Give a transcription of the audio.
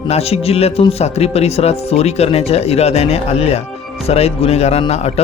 नाशिक जिल्ह्यातून साक्री परिसरात चोरी करण्याच्या इराद्याने आलेल्या सराईत गुन्हेगारांना अटक.